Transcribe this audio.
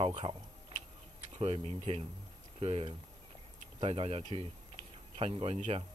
烧烤，所以明天就带大家去参观一下。